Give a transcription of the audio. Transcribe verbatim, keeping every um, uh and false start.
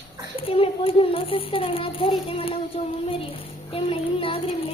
તેમણે ફૌજનું નવસંસ્કરણ હાથ ધરી તેમાં નવું જોમ ઉમેર્યું. તેમણે હિન્દના અગ્રીમ.